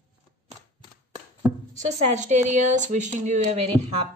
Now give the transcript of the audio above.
So Sagittarius, wishing you a very happy.